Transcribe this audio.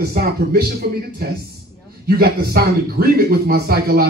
To sign permission for me to test. You got to sign agreement with my psychological.